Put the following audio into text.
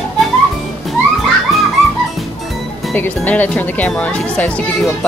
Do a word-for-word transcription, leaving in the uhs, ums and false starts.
Figures the minute I turn the camera on, she decides to give you a